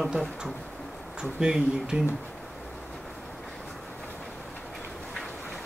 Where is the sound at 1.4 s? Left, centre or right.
Centre.